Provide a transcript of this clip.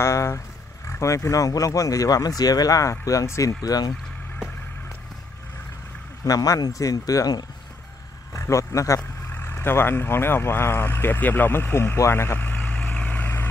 พ่อแม่พี่น้องผู้ลางคนก็จะว่ามันเสียเวลาเปลืองสิ้นเปลือง น้ำมันสิ้นเปลือง รถนะครับ แต่ว่าอันของแนวว่าเปรียบเทียบเรามันคุ้มกว่านะครับ